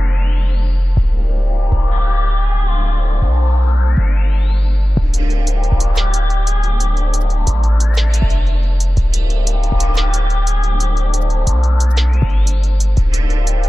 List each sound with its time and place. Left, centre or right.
5.8 s music: centre
9.4 s music: centre